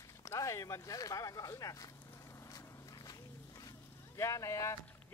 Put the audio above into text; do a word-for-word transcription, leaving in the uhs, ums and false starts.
Đó thì mình sẽ đi bạn coi thử nè. Ga này.